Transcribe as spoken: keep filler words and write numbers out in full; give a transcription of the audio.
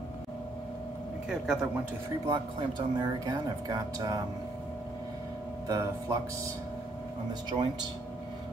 Okay, I've got that one, two, three block clamped on there again. I've got um, the flux on this joint.